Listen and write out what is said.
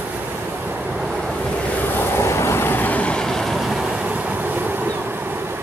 (no speech)